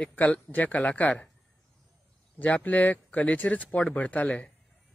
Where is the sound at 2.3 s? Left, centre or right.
Left.